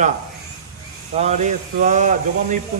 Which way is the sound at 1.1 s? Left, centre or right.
Centre.